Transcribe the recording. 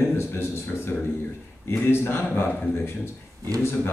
In this business for 30 years. It is not about convictions. It is about